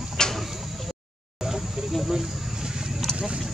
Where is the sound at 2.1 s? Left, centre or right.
Centre.